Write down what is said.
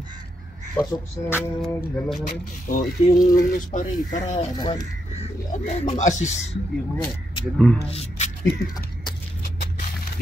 Pasok sa ngalangalan. Oh, ito yung long nose pare, para ano, mga assist. Yun mo. Ganun.